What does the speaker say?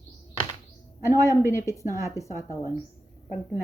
Ano kayang benefits ng atis sa katawan? Pag